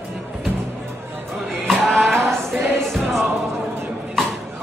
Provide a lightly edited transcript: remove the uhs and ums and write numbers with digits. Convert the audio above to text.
Honey, I stay strong.